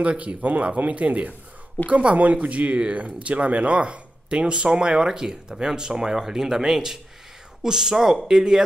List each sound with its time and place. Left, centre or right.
0.0 s speech: right; by 8.6 s centre